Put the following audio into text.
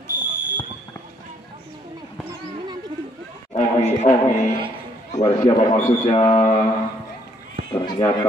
Omi, kepada siapa maksudnya? Ternyata.